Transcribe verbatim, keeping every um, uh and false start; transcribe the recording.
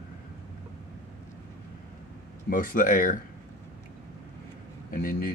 Most of the air. And then you